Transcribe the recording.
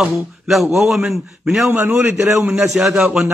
له، وهو من يوم أن ولد إلى يوم الناس هذا.